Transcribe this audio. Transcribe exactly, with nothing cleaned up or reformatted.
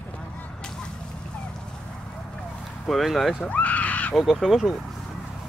Pues venga, esa. O cogemos un...